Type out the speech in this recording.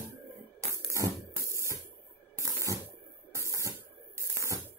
(no speech)